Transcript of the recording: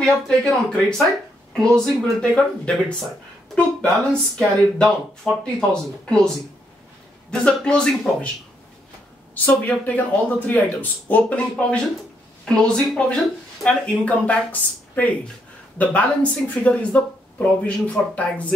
We have taken on credit side, closing will take on debit side. To balance carried down 40,000 closing. This is the closing provision. So we have taken all the three items: opening provision, closing provision and income tax paid. The balancing figure is the provision for taxation.